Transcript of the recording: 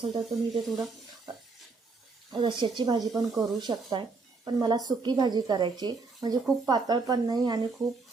तर तुम्ही इथे थोडं रश्श्याची भाजी पण करू शकताय, पण मला सुकी भाजी करायची, म्हणजे खूप पातळ पण नाही आणि खूप.